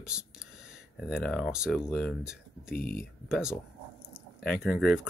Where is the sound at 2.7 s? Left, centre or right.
Left.